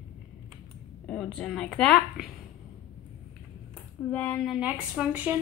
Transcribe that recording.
It loads in like that. Then the next function.